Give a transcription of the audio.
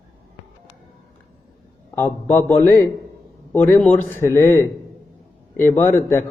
আব্বা বলে, ওরে মোর ছেলে, এবার দেখো।